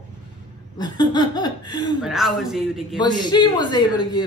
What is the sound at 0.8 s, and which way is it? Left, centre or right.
A woman's voice, centre.